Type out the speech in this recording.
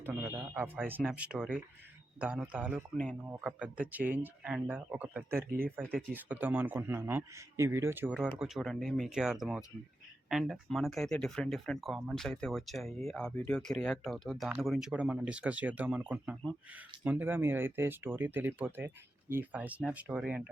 ఉంది కదా, ఆ 5 స్నాప్ స్టోరీ దాని తాలూకు నేను ఒక పెద్ద చేంజ్ అండ్ ఒక పెద్ద రిలీఫ్ అయితే తీసుకొద్దాం అనుకుంటున్నాను. ఈ వీడియో చివరి వరకు చూడండి, మీకే అర్థమవుతుంది. అండ్ మనకైతే different different comments అయితే వచ్చాయి ఆ వీడియోకి రియాక్ట్ అవుతూ, దాని గురించి కూడా మనం డిస్కస్ చేద్దాం అనుకుంటున్నాను. ముందుగా మీరైతే స్టోరీ తెలియకపోతే ఈ 5 స్నాప్ స్టోరీ ఏంటంటే.